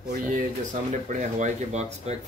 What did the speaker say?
और ये जो सामने पड़े हैं हवाई के बॉक्स पैक।